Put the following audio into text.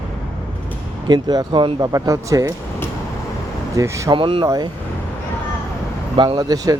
কিন্তু এখন ব্যাপারটা হচ্ছে যে সমন্বয় বাংলাদেশের।